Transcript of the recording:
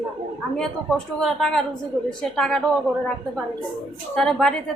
আমি এত কষ্ট করে টাকা রুজি করি, সে টাকাটাও করে রাখতে পারি না। তারা বাড়িতে।